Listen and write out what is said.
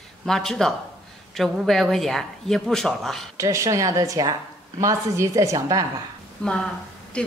妈知道，这500块钱也不少了，这剩下的钱，妈自己再想办法。妈，对。